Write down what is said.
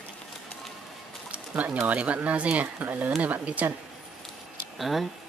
Loại nhỏ để vặn laser, loại lớn để vặn cái chân. Đấy.